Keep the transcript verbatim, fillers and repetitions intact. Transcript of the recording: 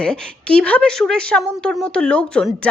কিভাবে সুরেশ সামন্তর মতো লোকজন।